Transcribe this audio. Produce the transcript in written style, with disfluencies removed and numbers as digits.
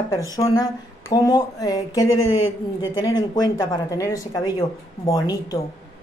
Persona, qué debe de tener en cuenta para tener ese cabello bonito.